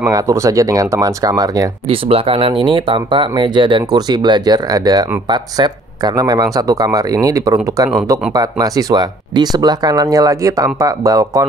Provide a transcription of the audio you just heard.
Mengatur saja dengan teman sekamarnya. Di sebelah kanan ini tampak meja dan kursi belajar, ada 4 set karena memang satu kamar ini diperuntukkan untuk 4 mahasiswa. Di sebelah kanannya lagi tampak balkon.